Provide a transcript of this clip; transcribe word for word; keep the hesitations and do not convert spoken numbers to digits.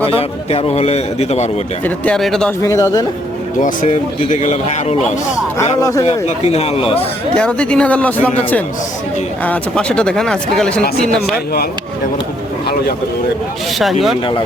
হাজার তেরো হলে দিতে পারবো এটা। এটা তেরো, এটা দশ ভেঙে দেওয়া যায় না? দশে দিতে গেলে ভাই আরো লস। আরো loss হয়ে যাবে? আপনার তিন হাজার লস। তেরোতে তিন হাজার লসের দাম চাচ্ছেন? জি। আচ্ছা, পাশেরটা দেখেন, আজকের কালেকশন তিন নাম্বার। একবারে খুব ভালো জাতের গরু। শাহিওয়াল। ডিমান্ডালা।